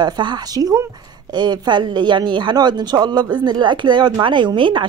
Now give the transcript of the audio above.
فهحشيهم. يعني هنقعد ان شاء الله بإذن الله الأكل ده يقعد معانا يومين.